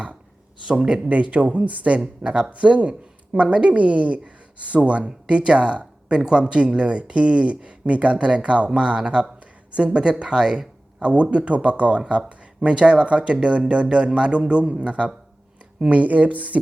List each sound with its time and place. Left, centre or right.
0.6 s speech: centre